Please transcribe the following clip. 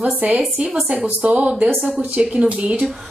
Você, se você gostou, dê o seu curtir aqui no vídeo.